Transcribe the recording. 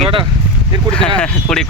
ನೀರು ಕುಡಿತೀರಾ? ಕುಡಿ.